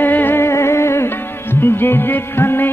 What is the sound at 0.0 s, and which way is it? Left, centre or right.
Music, left.